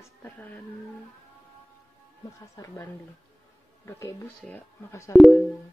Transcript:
Blasteran Makassar Bandung. Udah kayak bus ya, Makassar Bandung.